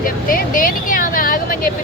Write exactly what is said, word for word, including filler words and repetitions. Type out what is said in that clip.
చెప్తే దేనికి ఆమె ఆగమని చెప్పి.